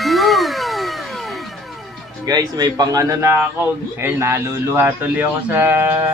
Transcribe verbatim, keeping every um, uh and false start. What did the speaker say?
Guys, may pang ano na ako. Eh, naluluha tuloy ako sa...